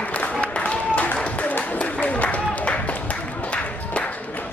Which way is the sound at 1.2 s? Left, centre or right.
Left.